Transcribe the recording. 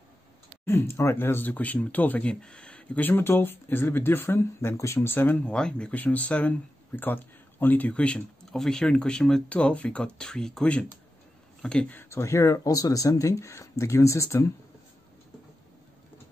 All right, let us do question number 12 again. Question number 12 is a little bit different than question number 7. Why? Because question number 7, we got only two equations. Over here in question number 12, we got three equations. Okay, so here also the same thing, the given system.